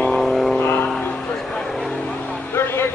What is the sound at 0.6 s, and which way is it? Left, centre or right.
Music, left.